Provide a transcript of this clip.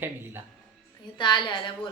फॅमिलीला. इथं आल्या आल्या बोल.